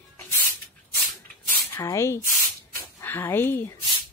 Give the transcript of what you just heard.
Hi. Hi.